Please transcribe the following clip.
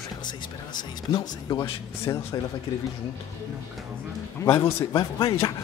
Espera ela sair, espera ela sair, espera ela sair. Não, eu acho que se ela sair, ela vai querer vir junto. Não, calma. Vamos. Vai você, vai, vai, já.